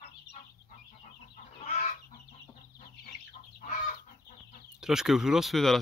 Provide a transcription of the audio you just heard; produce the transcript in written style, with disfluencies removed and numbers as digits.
Troszkę już urosły, zaraz.